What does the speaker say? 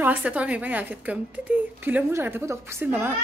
Genre à 7h20, elle a fait comme tété. Puis là, moi, j'arrêtais pas de repousser le moment.